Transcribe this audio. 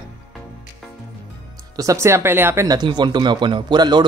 तो सबसे पहले यहाँ पे नथिंग फोन 2 में ओपन हो, पूरा लोड।